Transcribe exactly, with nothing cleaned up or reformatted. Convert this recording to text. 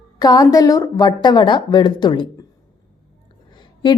കാന്തല്ലൂർ, വട്ടവട വെളുത്തുള്ളി.